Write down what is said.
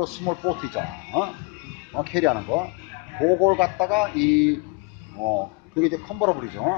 Small boat 있잖아. 어? Carry하는 거. 그걸 갖다가 그게 이제 convertible이죠.